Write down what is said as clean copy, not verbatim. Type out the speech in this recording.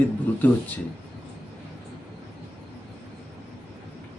বলতে হচ্ছে।